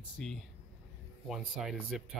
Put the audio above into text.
See, one side is zip tied.